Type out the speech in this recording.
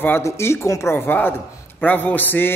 E comprovado para você.